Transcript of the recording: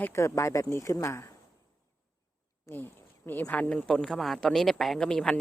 ให้เกิดใบแบบนี้ขึ้นมา นี่มีอีกพันหนึ่งปนเข้ามา ตอนนี้ในแปลงก็มีพัน